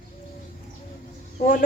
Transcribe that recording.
वो।